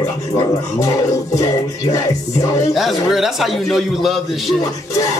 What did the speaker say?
That's real. That's how you know you love this shit.